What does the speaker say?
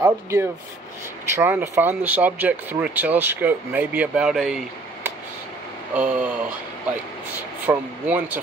I would give trying to find this object through a telescope maybe about a like from 1 to